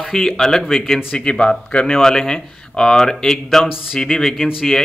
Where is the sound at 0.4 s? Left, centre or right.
Centre.